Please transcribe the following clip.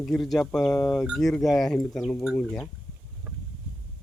गिर गाय आहे मित्रांनो, बघून घ्या.